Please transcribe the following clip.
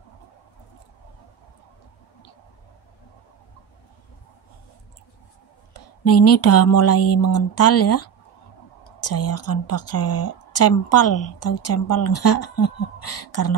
Nah, ini udah mulai mengental ya. Saya akan pakai cempal, tahu cempal enggak? Karena